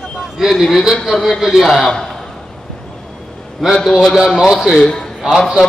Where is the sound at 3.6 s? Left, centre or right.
Centre.